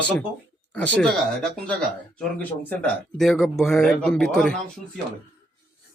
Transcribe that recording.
আসে। কোন জায়গায় এটা? কোন জায়গায়? Chowringhee shopping centre. দেহগব্য, হ্যাঁ, একদম ভিতরে। নাম শুনছি অনেক।